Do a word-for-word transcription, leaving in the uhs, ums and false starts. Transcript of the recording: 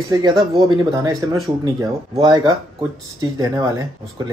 इसलिए किया था वो अभी नहीं बताना, इसलिए मैंने शूट नहीं किया। वो वो आएगा, कुछ चीज़ देने वाले हैं उसको।